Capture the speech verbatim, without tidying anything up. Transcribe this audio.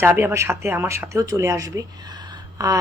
যাবে আবার সাথে আমার সাথেও চলে আসবে। আর।